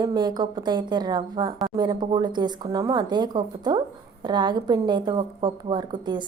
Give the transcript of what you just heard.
ఏ కప్పుతో అయితే రవ్వ మినపగుళ్ళు తీసుకున్నామో అదే కప్పుతో రాగి పిండి అయితే ఒక కప్పు వరకు.